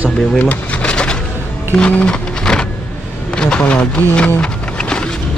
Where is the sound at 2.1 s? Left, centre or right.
Centre.